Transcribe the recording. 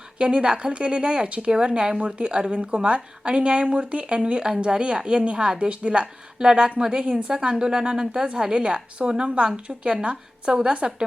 यांनी दाखल केलेल्या याचिकेवर न्यायमूर्ती अरविंद कुमार आणि न्यायमूर्ती NV Anjaria यांनी हा आदेश दिला. लडाखमध्ये हिंसक आंदोलनानंतर झालेल्या सोनम वांगचूक यांना 14 सप्टेंबर.